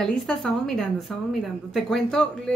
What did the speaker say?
La lista estamos mirando, estamos mirando. Te cuento.